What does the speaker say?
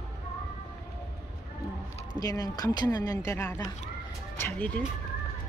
이제는 감춰놓는 데를 알아. 자리를.